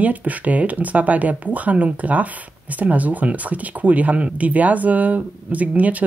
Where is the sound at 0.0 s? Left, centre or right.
Right.